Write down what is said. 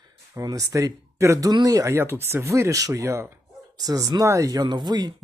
Вони старі пердуни, а я тут все вирішу, я все знаю, я новий.